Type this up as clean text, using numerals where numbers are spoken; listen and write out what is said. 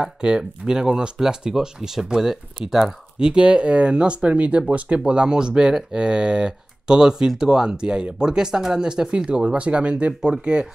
Que viene con unos plásticos y se puede quitar y que nos permite pues que podamos ver todo el filtro antiaire. ¿Por qué es tan grande este filtro? Pues básicamente porque